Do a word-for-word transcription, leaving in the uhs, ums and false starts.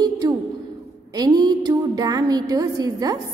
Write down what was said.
Two any two diameters is the.